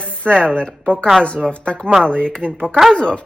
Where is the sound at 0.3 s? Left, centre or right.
Left.